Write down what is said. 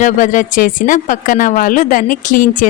భద్ర చేసిన పక్కన వాళ్ళు దాన్ని క్లీన్.